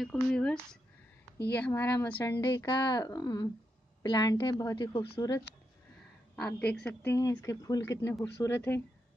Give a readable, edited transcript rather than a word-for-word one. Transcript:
Viewers, ये हमारा मसंडे का प्लांट है, बहुत ही खूबसूरत। आप देख सकते हैं इसके फूल कितने खूबसूरत हैं।